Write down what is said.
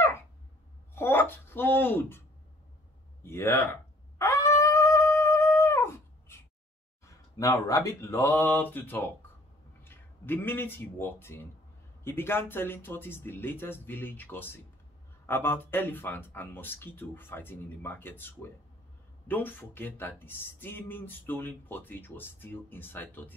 Hot food. Yeah. Now Rabbit loved to talk. The minute he walked in, he began telling Tortoise the latest village gossip about elephant and mosquito fighting in the market square. Don't forget that the steaming stolen pottage was still inside Tortoise.